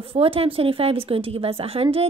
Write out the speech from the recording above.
4 times 25 is going to give us 100.